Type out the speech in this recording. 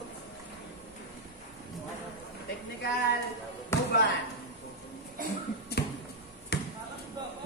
Technical, Buban.